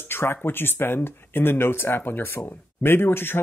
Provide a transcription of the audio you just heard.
Track what you spend in the Notes app on your phone. Maybe what you're trying